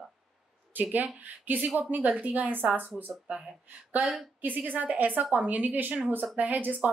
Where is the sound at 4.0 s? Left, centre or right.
Centre.